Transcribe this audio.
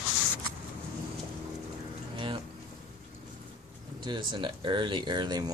Yeah. I do this in the early, early morning.